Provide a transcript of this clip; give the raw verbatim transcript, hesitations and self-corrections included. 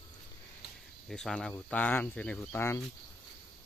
Di sana hutan, sini hutan.